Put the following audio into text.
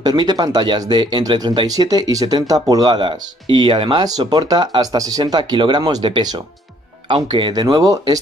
Permite pantallas de entre 37 y 70 pulgadas y además soporta hasta 60 kilogramos de peso. Aunque, de nuevo,